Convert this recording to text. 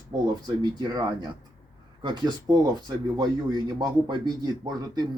Половцами тиранят. Как я с половцами воюю, не могу победить. Может, им.